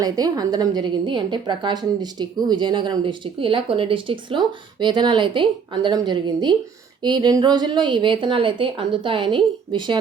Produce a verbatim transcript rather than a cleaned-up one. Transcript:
అయితే అందడం జరిగింది. అంటే ప్రకాశం డిస్టిక్, విజయనగరం డిస్టిక్, ఇలా కొన్ని డిస్టిక్స్లో వేతనాలు అయితే అందడం జరిగింది. ఈ రెండు రోజుల్లో ఈ వేతనాలు అయితే అందుతాయని విషయాలు.